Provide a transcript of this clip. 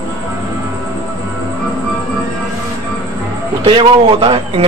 Usted llegó a Bogotá en